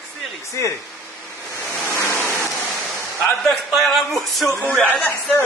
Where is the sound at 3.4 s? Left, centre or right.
Centre.